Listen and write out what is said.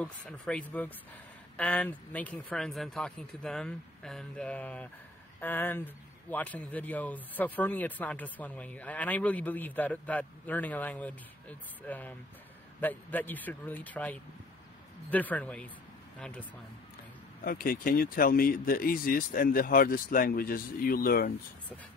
Books and phrasebooks, and making friends and talking to them, and watching videos. So for me, it's not just one way. And I really believe that learning a language, it's that you should really try different ways, not just one. Right? Okay, can you tell me the easiest and the hardest languages you learned? So